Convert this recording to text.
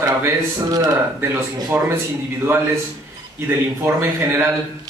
Través de los informes individuales y del informe general.